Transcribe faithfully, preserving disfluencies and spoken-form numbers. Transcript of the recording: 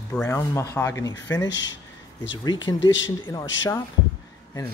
Brown mahogany finish is reconditioned in our shop and